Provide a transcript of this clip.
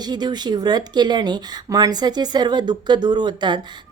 दिवशी व्रत केल्याने माणसाचे सर्व दुःख दूर होतात.